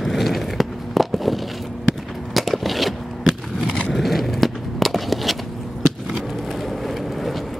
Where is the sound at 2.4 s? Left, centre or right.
Centre.